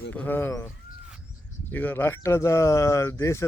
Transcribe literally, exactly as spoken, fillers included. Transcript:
ಹಾಂ, ಈಗ ರಾಷ್ಟ್ರದ ದೇಶ.